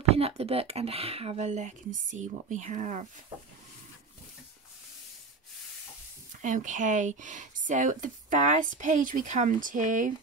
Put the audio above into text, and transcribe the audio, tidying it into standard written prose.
Open up the book and have a look and see what we have. Okay, so the first page we come to